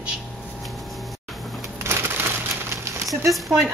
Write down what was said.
So at this point,